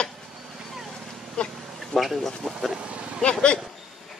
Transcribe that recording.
បោះទៅបោះបោះទៅ នេះđi។